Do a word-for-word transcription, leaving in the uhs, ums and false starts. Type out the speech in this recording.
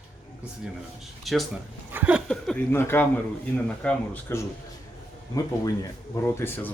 Константин Іванович, чесно, і на камеру, і не на камеру скажу, ми повинні боротися з